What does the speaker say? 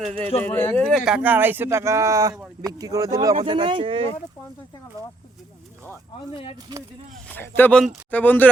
কাকা 250 টাকা বিক্রি করে দিল আমাদের কাছে। তো বন্ধুরা।